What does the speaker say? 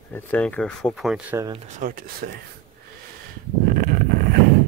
I think, or 4.7. It's hard to say.